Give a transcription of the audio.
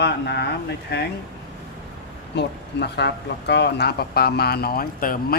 ว่าน้ำในแท้ง หมดนะครับ แล้วก็น้ำประปามาน้อยเติมไม่